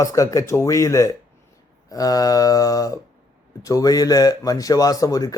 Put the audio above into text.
മസ്കൊക്കെ ചൊവ്വയില് മനുഷ്യവാസം.